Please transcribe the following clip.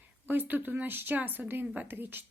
Ось тут у нас час 1, 2, 3,